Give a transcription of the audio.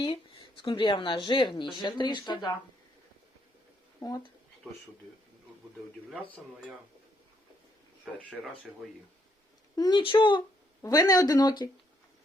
Скумбрія вона жирніша трішки. Да. От. Хтось сюди буде удивлятися, але я перший раз його їм. Нічого, ви не одинокі.